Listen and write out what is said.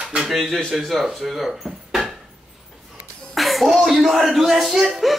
Yo, Crazy J, check this out, check this out. Oh, you know how to do that shit?